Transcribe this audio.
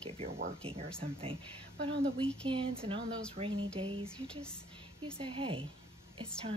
If you're working or something. But on the weekends and on those rainy days, you say, hey, it's time.